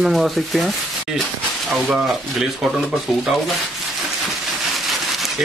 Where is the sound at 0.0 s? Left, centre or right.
Centre.